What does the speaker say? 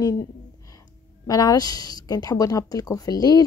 ما نعرفش كان تحبوا نهبط لكم في الليل.